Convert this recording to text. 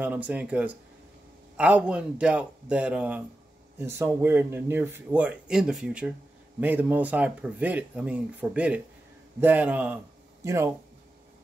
What I'm saying? Because I wouldn't doubt that in somewhere in the near, well, in the future, may the Most High forbid it, that, you know,